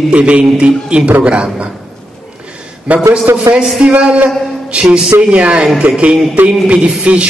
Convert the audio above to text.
Eventi in programma. Ma questo festival ci insegna anche che in tempi difficili